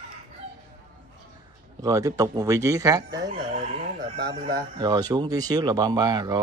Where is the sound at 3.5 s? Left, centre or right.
Right.